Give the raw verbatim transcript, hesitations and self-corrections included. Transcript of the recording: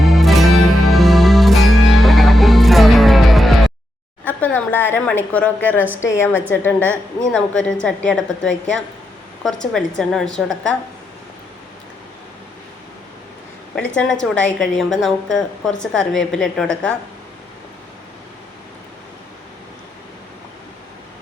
അപ്പോൾ നമ്മൾ അരമണിക്കൂറൊക്കെ റെസ്റ്റ് ചെയ്യാൻ വെച്ചിട്ടുണ്ട്. ഇനി നമുക്കൊരു ചട്ടി അടുപ്പത്ത് വയ്ക്കാം. കുറച്ച് വെളിച്ചെണ്ണ ഒഴിച്ചു കൊടുക്കാം. വെളിച്ചെണ്ണ ചൂടായി കഴിയുമ്പോൾ നമുക്ക് കുറച്ച് കറിവേപ്പില ഇട്ട് കൊടുക്കാം.